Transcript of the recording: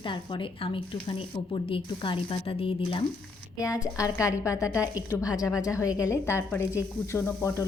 তারপরে আমি একটুখানি ওপর দিয়ে একটু কারি পাতা দিয়ে দিলাম। পেঁয়াজ আর কারি পাতাটা একটু ভাজা ভাজা হয়ে গেলে তারপরে যে কুচনো পটল।